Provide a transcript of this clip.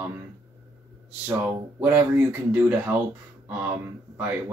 So whatever you can do to help, by